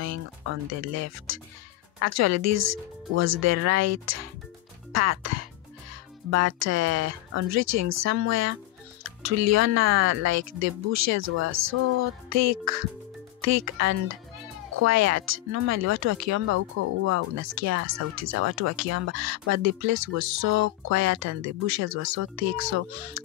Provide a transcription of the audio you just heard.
On the left. Actually, this was the right path, but on reaching somewhere tuliona like the bushes were so thick, thick and quiet. Normally watu wakiomba huko huwa unasikia sauti za watu wakiomba, but the place was so quiet and the bushes were so thick, so.